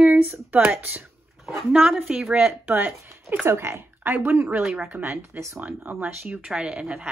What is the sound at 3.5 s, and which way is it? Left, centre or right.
Speech, right.